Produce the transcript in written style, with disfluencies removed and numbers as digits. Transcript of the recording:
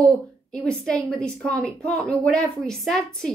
he was staying with his karmic partner, or whatever he said to